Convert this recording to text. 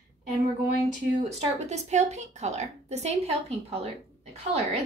And we're going to start with this pale pink color, the same pale pink color.